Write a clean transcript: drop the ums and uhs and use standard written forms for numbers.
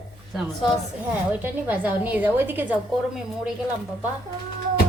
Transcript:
Sauce, হ্যাঁ ওইটা নিবা, যাও নিয়ে যাও, ওইদিকে যাও। গরমে মরে গেলাম বাবা।